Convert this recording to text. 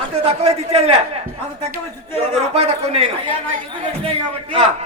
అంత తక్కువైతే ఇచ్చేదిలే. అంత తక్కువ ఒక రూపాయి తక్కువ నేను. అయ్యా, నాకు ఎదురు వచ్చినాయి కాబట్టి.